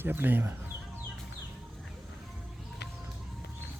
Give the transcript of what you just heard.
เทียบเลยว่ะ